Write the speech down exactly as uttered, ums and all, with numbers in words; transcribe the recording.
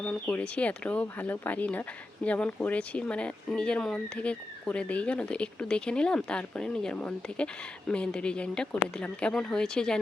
করেছি, এতটাও ভালো পারি না, যেমন করেছি মানে নিজের মন থেকে করে দিই জানো তো, একটু দেখে নিলাম তারপরে নিজের মন থেকে মেহেন্দি ডিজাইনটা করে দিলাম। কেমন হয়েছে জানি।